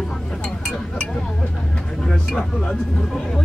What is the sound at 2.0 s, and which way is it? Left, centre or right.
Speech, centre.